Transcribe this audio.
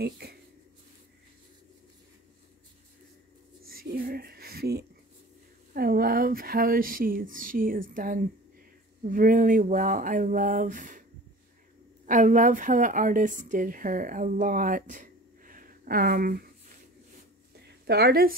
See her feet. I love how she is done really well. I love how the artist did her a lot. The artist